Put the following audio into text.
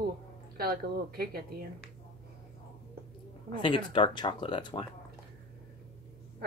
Ooh, it's got like a little kick at the end. I think it's dark chocolate, that's why.